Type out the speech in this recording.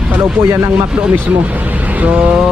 Sa loob po yan ng McDo mismo. So